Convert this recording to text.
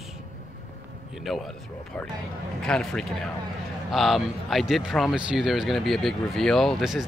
You know how to throw a party. I'm kind of freaking out. I did promise you there was going to be a big reveal. This is